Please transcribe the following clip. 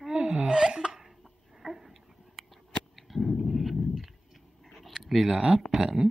Lilla appen.